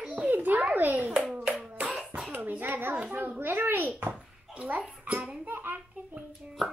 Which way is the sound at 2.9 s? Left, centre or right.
Right.